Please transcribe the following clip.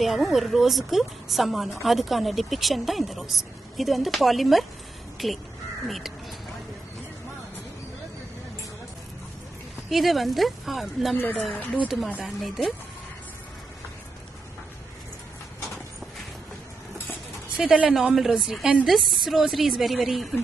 ஒரு ரோஸுக்கு சமானம். அதுக்கான டிபிக்ஷன் தான் இந்த ரோஸ். இது வந்து polymer clay mat. இது வந்து நம்மளோட லூர்து மாதா இது. ஸோ இதெல்லாம் normal rosary. And this rosary is very very